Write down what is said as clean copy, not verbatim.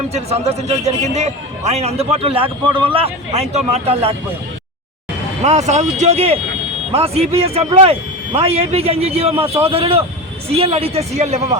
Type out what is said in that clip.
సందర్శించడం జరిగింది. ఆయన అందుబాటులో లేకపోవడం వల్ల ఆయనతో మాట్లాడలేకపోయాం. మా సహోద్యోగి, మా సిపిఎస్ ఎంప్లాయ్, మా ఏపీ ఎన్జీఓ మా సోదరుడు సిఎల్ అడిగితే సిఎల్ ఇవ్వవా?